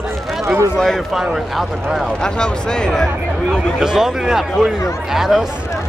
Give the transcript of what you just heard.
We just lighting fire without the crowd. That's what I was saying. That we gonna be As long as they're not pointing them at us.